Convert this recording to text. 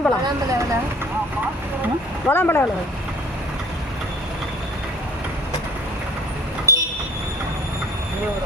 முலாம்பழம் எவ்வளோ? முலாம்பழம் எவ்வளோ?